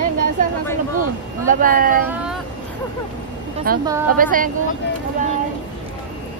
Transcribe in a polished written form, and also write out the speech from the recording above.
Enggak usah, langsung lebu. Bye bye. Bye bye sayangku. Bye bye.